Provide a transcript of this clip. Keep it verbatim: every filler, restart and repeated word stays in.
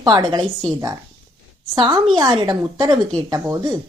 ஏற்பாடுகளை செய்தார். சாமியாரிடம் உத்தரவு கேட்டபோது.